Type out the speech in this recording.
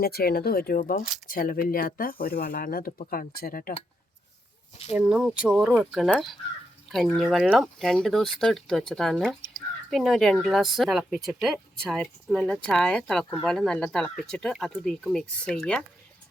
പിന്നെ ചെയ്യണത് ഒരു രൂപ ചിലവില്ലാത്ത ഒരു വളമാണ്. അതിപ്പോൾ കാണിച്ചു തരാം കേട്ടോ. എന്നും ചോറ് വെക്കണ കഞ്ഞിവെള്ളം 2 ദിവസത്തെ എടുത്തു വെച്ചതാണ്. പിന്നെ ഒരു 2 ഗ്ലാസ് തിളപ്പിച്ചിട്ട് ചായ, നല്ല ചായ തിളക്കും പോലെ നല്ല തിളപ്പിച്ചിട്ട് അത് ഇതിലേക്ക് മിക്സ് ചെയ്യുക.